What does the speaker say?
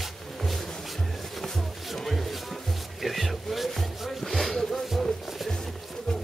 よいしょ。